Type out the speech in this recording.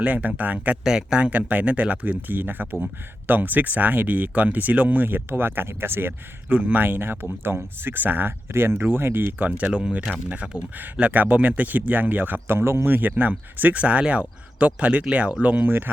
ลงต่างๆก็แตกต่างกันไปในแต่ละพื้นที่นะครับผม ต้องศึกษาให้ดีก่อนที่สิลงมือเฮ็ด เพราะว่าการเฮ็ดเกษตรรุ่นใหม่นะครับผม ต้องศึกษาเรียนรู้ให้ดีก่อนจะลงมือทำนะครับผม แล้วก็บ่แม่นแต่คิดอย่างเดียวครับ ต้องลงมือเฮ็ดนำ ศึกษาแล้ว ตกผลึกแล้ว ลงมือทำ